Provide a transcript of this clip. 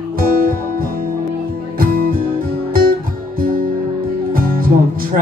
It's called.